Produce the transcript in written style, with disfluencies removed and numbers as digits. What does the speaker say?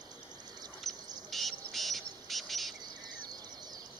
(no speech)